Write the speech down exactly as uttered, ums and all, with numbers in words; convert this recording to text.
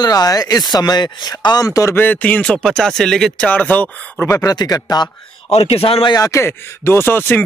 रहा है इस समय आमतौर पे तीन सौ पचास से लेके चार सौ रुपये प्रति कट्टा, और किसान भाई आके दो सौ अस्सी।